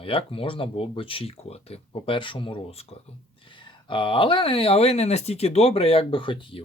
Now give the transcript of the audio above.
Як можна було б очікувати по першому розкладу. Але не настільки добре, як би хотілося.